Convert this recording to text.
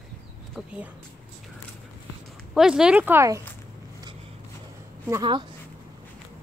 Go here. Where's little car? In the house.